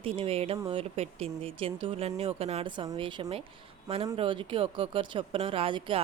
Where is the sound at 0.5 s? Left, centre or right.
Centre.